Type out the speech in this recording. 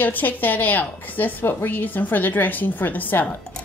Go check that out, because that's what we're using for the dressing for the salad.